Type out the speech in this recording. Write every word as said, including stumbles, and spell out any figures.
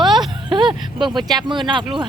เบิ่งบ่จับมือนอกลู่